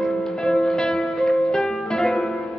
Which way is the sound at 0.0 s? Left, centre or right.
Left.